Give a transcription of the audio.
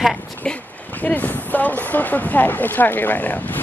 Packed. It is so super packed at Target right now.